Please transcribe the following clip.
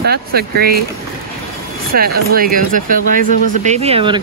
That's a great set of Legos. If Eliza was a baby, I would have